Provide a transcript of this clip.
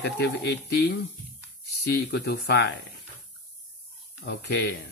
Negative 18, C equal to 5. Okay.